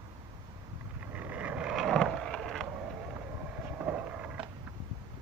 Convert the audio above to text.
(no speech)